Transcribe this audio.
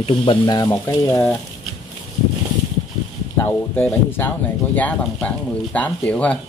Trung bình một cái đầu T76 này có giá tầm khoảng 18 triệu ha.